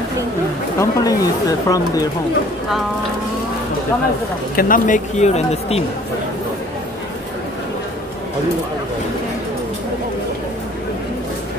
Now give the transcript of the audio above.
Dumpling is from their home. Cannot make here and the steam.